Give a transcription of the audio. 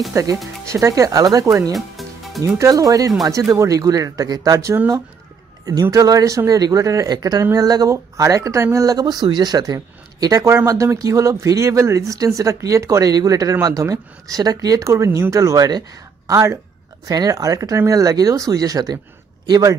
থাকে সেটাকে আলাদা করে নিয়ে নিউট্রাল ওয়্যারের মাঝে দেবো রেগুলেটরটাকে। তার জন্য নিউট্রাল ওয়্যারের সঙ্গে রেগুলেটরের একটা টার্মিনাল লাগাবো, আর একটা টার্মিনাল লাগাবো সুইচের সাথে। এটা করার মাধ্যমে কি হলো, ভেরিয়েবল রেজিস্ট্যান্স যেটা ক্রিয়েট করে রেগুলেটরের মাধ্যমে সেটা ক্রিয়েট করবে নিউট্রাল ওয়্যারে, আর ফ্যানের আরেকটা টার্মিনাল লাগিয়ে দেবো সুইচের সাথে। এবার।